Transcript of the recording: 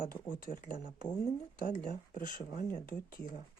Отвір для наповнення та для пришивання до тіла.